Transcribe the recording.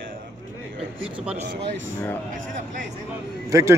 Like pizza by the slice. Yeah. Victor.